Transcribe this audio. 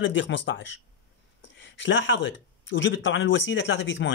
لل D 15. إيش لاحظت؟ وجبت طبعا الوسيلة 3 في 8.